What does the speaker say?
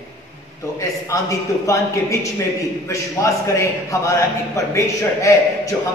तो इस आंधी तूफान के बीच में भी विश्वास करें, हमारा एक परमेश्वर है जो हम।